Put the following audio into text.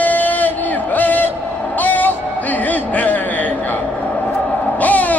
Event of the evening.